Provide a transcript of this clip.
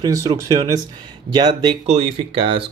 Instrucciones ya decodificadas.